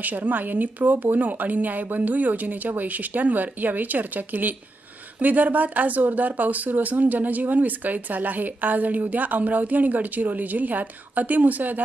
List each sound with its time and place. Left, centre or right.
0.0 s speech: right